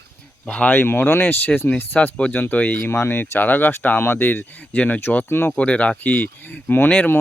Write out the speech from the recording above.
ভাই, মরণের শেষ নিঃশ্বাস পর্যন্ত এই ইমানের চারাগাছটা আমাদের যেন যত্ন করে রাখি মনের।